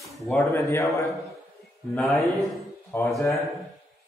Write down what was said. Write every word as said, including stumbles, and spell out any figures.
Word में दिया हुआ है नाइन थाउजेंड।